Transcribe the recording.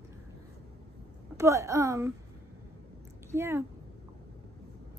But, yeah.